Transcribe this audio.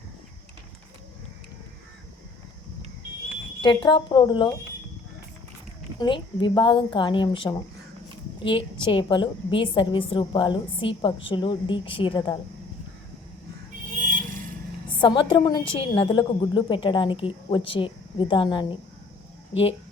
టెట్రాపోడ్లోని విభాగం కాని అంశము? ఏ చేపలు, బి సరీసృపాలు, సి పక్షులు, డి క్షీరదాలు. సముద్రము నుంచి నదులకు గుడ్లు పెట్టడానికి వచ్చే విధానాన్ని? ఏ.